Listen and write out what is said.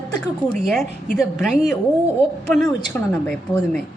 கற்றுக்கக்கூடிய இதை ஓப்பனாக வச்சுக்கணும் நம்ம எப்போதுமே.